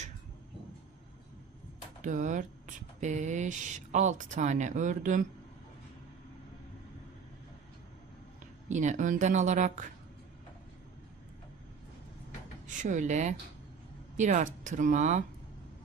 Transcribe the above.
4, 5, 6 tane ördüm. Yine önden alarak şöyle bir arttırma.